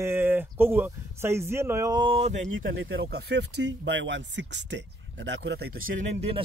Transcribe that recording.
Koguo size ĩno yothe nyitanĩte ĩroka 50 by 160, na ndakwĩra taito cierĩ nĩ ndĩ.